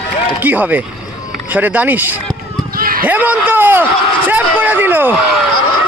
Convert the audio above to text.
কি হবে? সরে দানিশ, হেমন্ত সেভ করে দিল।